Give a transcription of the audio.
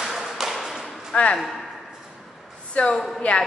So yeah,